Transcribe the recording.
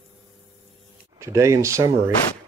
Today, in summary,